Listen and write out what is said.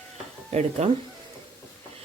എടുക്കാം.